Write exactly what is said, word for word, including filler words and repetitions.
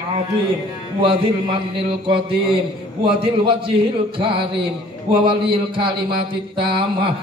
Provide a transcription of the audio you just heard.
Azim wa dzil mannil qadim wa dzil wajhil karim wa walil kalimatit tamah.